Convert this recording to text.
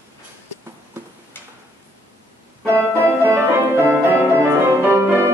(no speech)